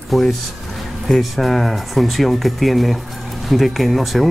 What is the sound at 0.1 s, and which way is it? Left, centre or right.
Speech, centre.